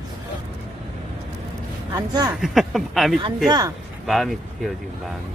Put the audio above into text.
앉아. 마음이 급해요. 앉아. 마음이 급해요, 지금 마음이.